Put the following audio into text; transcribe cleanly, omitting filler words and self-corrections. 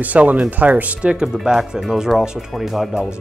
We sell an entire stick of the Backfin. Those are also $25 a